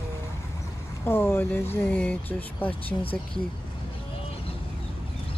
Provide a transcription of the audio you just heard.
Olha, gente, os patinhos aqui.